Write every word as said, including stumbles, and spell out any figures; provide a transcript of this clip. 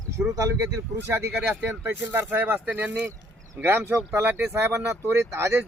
शिरूर तालुक्यातील कृषी अधिकारी असतील, तहसीलदार साहेब असतील, यांनी ग्रामसेवक तलाटे साहेबांना त्वरित आदेश.